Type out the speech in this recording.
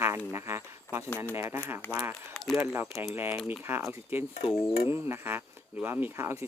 ญนะคะ เพราะฉะนั้นแล้วถ้าหากว่าเลือดเราแข็งแรงมีค่าออกซิเจนสูงนะคะ หรือว่ามีค่าออกซิ